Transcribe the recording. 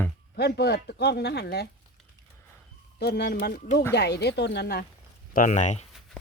เพิ่นเปิดกล้องนะหันเลย ต้นนั้นมันลูกใหญ่เด้ต้นนั้นนะ ต้นไหน?